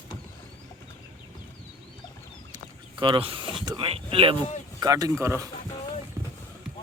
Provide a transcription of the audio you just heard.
করো তুমি লেবু কাটিং করো।